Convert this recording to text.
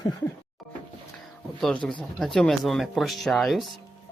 Отож, друзі, на цьому я з вами прощаюсь.